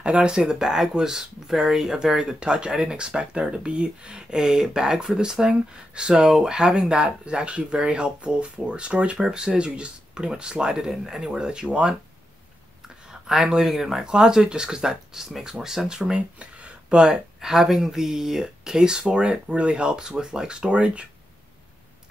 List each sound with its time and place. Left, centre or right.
0.0 s speech: centre
13.3 s speech: centre
14.0 s speech: centre
17.0 s speech: centre